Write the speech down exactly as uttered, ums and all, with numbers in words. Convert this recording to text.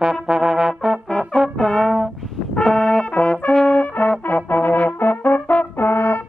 (no speech)